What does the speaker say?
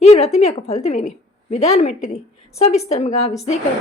ఈ వ్రతం యొక్క ఫలితమేమి, విధానం ఎట్టిది సవిస్తరముగా విశదీకరి.